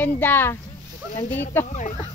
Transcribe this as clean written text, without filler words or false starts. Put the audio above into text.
Merienda. Nandito.